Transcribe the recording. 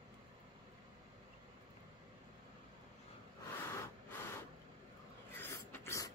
(no speech)